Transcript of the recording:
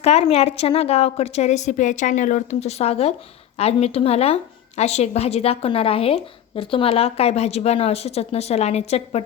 नमस्कार, मी अर्चना, गावाकडच्या रेसिपी या चॅनलवर तुमचं स्वागत. आज मी तुम्हाला अशी एक भाजी दाखवणार आहे. जर तुम्हाला काय भाजी बनवावं सुचत नसेल आणि चटपट.